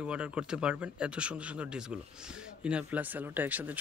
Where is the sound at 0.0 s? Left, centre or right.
Centre.